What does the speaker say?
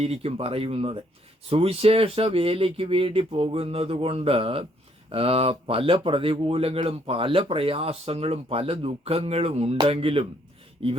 പറയുന്നത്. സുവിശേഷ വേലയ്ക്ക് വേണ്ടി പോകുന്നത് കൊണ്ട് പല പ്രതികൂലങ്ങളും പല പ്രയാസങ്ങളും പല ദുഃഖങ്ങളും ഉണ്ടെങ്കിലും.